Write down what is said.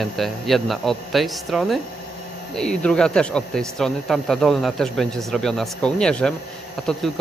Jedna od tej strony i druga też od tej strony. Tamta dolna też będzie zrobiona z kołnierzem, a to tylko